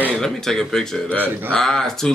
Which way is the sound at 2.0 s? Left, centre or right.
Centre.